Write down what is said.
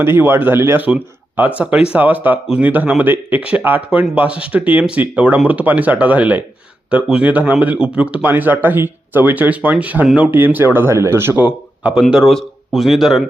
ही वाढ झालेली असून आज सकाळी 6 वाजता उजनी धरणामध्ये 108.62 TMC एवढा मृत पाणीसाठा झालेला आहे. तर उजनी धरणामधील उपयुक्त पाणीसाठाही 44.96 TMC एवढा झालेला आहे. दर्शको, आपण दररोज उजनी धरण.